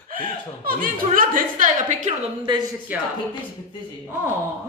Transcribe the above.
돼지처럼 보인다. 니 졸라 돼지다, 이가 100kg 넘는 돼지 새끼야. 진짜 백돼지 백돼지. 어.